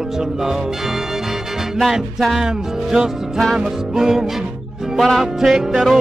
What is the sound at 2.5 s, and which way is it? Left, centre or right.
Speech, centre.